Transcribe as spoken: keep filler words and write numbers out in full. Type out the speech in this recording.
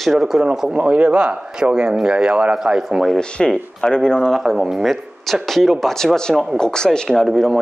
白黒の子もいれば表現が柔らかい子もいるし、アルビノの中でもめっちゃ黄色バチバチの極彩色のアルビノも。